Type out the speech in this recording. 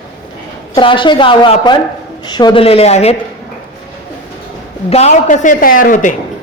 तर असे गावं आपण शोधलेले आहेत. गाव कसे तयार होते?